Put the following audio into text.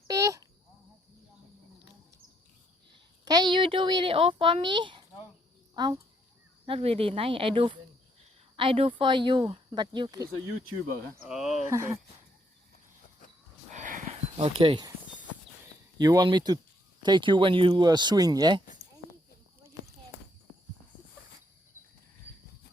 Can you do video for me? No. Oh, not really nice. I do for you, but you He's a YouTuber. Huh? Oh, okay. Okay. You want me to take you when you swing, yeah?